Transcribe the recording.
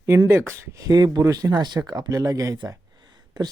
Index हे बुरशीनाशक आपल्याला घ्यायचं आहे. तर.